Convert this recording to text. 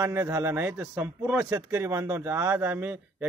मान्य झाला नाही तर संपूर्ण शेतकरी बांधवांच्या आज आम्ही या.